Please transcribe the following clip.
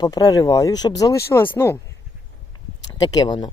Попрориваю, щоб залишилось, ну, таке воно.